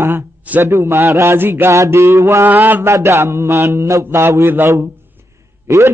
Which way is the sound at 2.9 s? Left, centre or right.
Right.